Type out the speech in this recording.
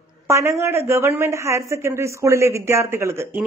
Panangad government higher secondary സ്കൂളിലെ വിദ്യാർത്ഥികൾക്ക് ഇനി